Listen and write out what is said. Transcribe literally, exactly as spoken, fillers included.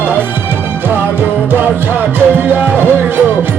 ভালোবাসা কইরা হইল।